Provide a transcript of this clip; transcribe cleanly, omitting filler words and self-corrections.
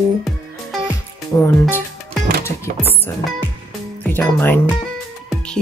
Und heute gibt es dann wieder meinen.